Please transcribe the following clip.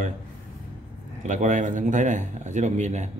Lại qua đây bạn cũng thấy này, ở chế độ mìn này.